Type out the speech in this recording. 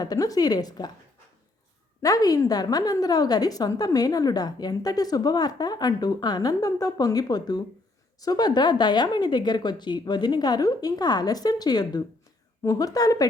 అతను సీరియస్గా. నవీన్ ధర్మానందరావు గారి సొంత మేనల్లుడా, ఎంతటి శుభవార్త అంటూ ఆనందంతో పొంగిపోతూ సుభద్ర దయామణి దగ్గరకొచ్చి, వదిన గారు ఇంకా ఆలస్యం చేయొద్దు, ముహూర్తాలు.